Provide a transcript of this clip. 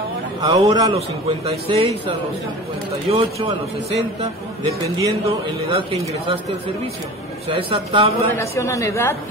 Ahora a los 56, a los 58, a los 60, dependiendo en la edad que ingresaste al servicio. O sea, esa tabla... ¿Relacionan edad?